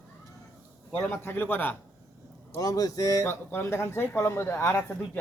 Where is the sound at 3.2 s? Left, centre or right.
Left.